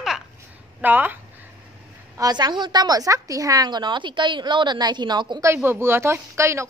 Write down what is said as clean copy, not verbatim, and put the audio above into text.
Ạ. Đó. Giáng hương tam bảo sắc thì hàng của nó thì cây lô đợt này thì nó cũng cây vừa vừa thôi, cây nó.